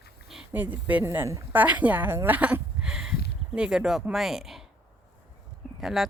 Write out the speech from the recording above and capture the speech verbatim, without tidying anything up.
นี่จะเป็นนั่นป่าหญ้าข้างล่าง นี่ก็ดอกไม้ถ้าลัด